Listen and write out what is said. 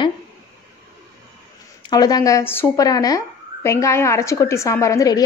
அவ்வளோதாங்க, சூப்பரான வெங்காயம் அரைச்சி கொட்டி சாம்பார் வந்து ரெடி.